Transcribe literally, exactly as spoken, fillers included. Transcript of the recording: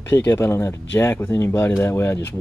Pickup. I don't have to jack with anybody. That way I just